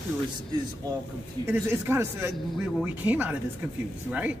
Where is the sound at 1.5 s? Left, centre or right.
Centre.